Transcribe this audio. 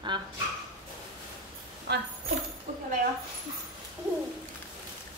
อ่ะ อ่ะ อุ๊ย อะไรวะ